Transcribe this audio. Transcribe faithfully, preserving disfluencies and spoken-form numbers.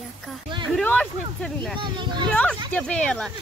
Grožnje crna, grožđa bela.